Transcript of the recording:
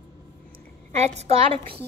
It's got a